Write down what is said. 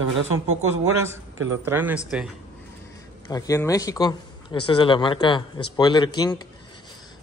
La verdad son pocos boras que lo traen aquí en México. Este es de la marca Spoiler King.